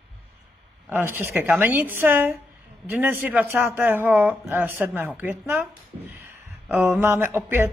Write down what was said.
Z České Kamenice. Dnes je 27. května. Máme opět